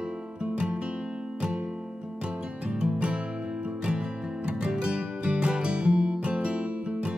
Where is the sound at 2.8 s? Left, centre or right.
Right.